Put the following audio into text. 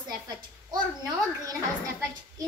Effect or no greenhouse effect.